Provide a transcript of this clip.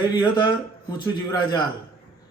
વિહોતર, હું છું જીવરાજાલ.